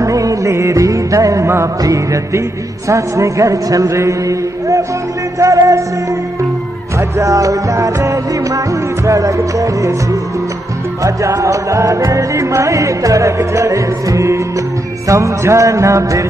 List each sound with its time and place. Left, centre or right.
0.0 s music: right
7.0 s music: right
11.0 s music: right